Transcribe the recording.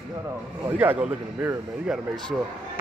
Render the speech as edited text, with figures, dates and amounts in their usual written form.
Hold on. Oh, you got to go look in the mirror, man. You got to make sure.